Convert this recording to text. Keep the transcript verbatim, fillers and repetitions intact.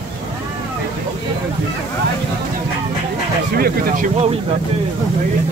Celui à côté de chez moi, oui, mais après.